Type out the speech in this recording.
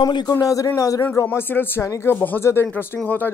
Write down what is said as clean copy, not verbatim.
अस्सलाम नाज़रीन drama serial सयानी का बहुत ज़्यादा इंटरेस्टिंग होता।